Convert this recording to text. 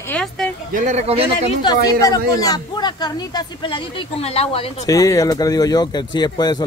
Este. Yo le recomiendo que nunca vaya a ir a una isla. Pero con la pura carnita así peladito y con el agua adentro. Sí, es lo que le digo yo, que sí puede.